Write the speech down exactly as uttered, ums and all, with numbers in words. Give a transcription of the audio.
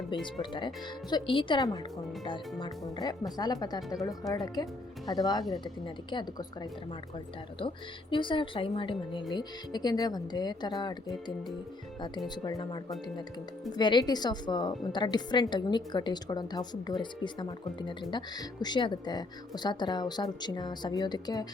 ಬೇಯಿಸ್ಬಿಡ್ತಾರೆ. So ಈ ಥರ ಮಾಡ್ಕೊಂಡ ಮಾಡಿಕೊಂಡ್ರೆ ಮಸಾಲ ಪದಾರ್ಥಗಳು ಹರಡೋಕ್ಕೆ ಹದವಾಗಿರುತ್ತೆ ತಿನ್ನೋದಕ್ಕೆ. ಅದಕ್ಕೋಸ್ಕರ ಈ ಥರ ಮಾಡ್ಕೊಳ್ತಾ ಇರೋದು. ನೀವು ಸಹ ಟ್ರೈ ಮಾಡಿ ಮನೆಯಲ್ಲಿ. ಏಕೆಂದರೆ ಒಂದೇ ಥರ ಅಡುಗೆ ತಿಂಡಿ ತಿನಿಸುಗಳನ್ನ ಮಾಡ್ಕೊಂಡು ತಿನ್ನೋದಕ್ಕಿಂತ ವೆರೈಟೀಸ್ ಆಫ್ ಒಂಥರ different unique taste ಕೊಡುವಂತಹ ಫುಡ್ಡು ರೆಸಿಪೀಸ್ನ ಮಾಡ್ಕೊಂಡು ತಿನ್ನೋದ್ರಿಂದ ಖುಷಿಯಾಗುತ್ತೆ. ಹೊಸ ಥರ ಹೊಸ ರುಚಿನ ಸವಿಯೋದಕ್ಕೆ.